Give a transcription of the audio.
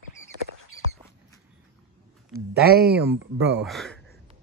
Damn, bro.